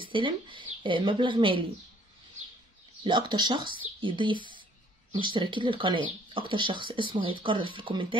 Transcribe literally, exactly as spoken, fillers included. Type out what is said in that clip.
يستلم مبلغ مالي لأكتر شخص يضيف مشتركين للقناة، أكتر شخص اسمه هيتكرر في الكومنتات.